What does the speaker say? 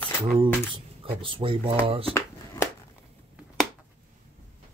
Screws, a couple sway bars.